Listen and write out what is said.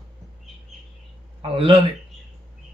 I love it.